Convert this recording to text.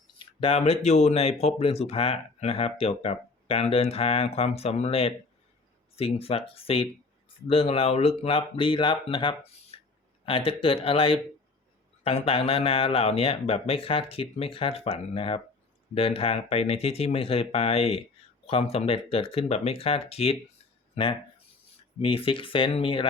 ดาวมฤตยูในภพเรือนสุภะนะครับ เกี่ยวกับการเดินทางความสำเร็จ สิ่งศักดิ์สิทธิ์ เรื่องราวลึกลับลี้ลับนะครับ อาจจะเกิดอะไร ต่างๆ นานาเหล่านี้แบบไม่คาดคิดไม่คาดฝันนะครับ เดินทางไปในที่ที่ไม่เคยไป ความสำเร็จเกิดขึ้นแบบไม่คาดคิดนะ มี sixth sense มีอะไร